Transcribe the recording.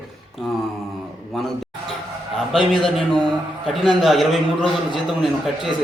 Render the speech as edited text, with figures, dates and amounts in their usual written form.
మన ఆ అబ్బాయి మీద నేను కఠినంగా 23 రోజుల జీతం నేను కట్ చేసి.